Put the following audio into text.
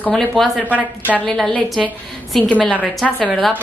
¿Cómo le puedo hacer para quitarle la leche sin que me la rechace, verdad?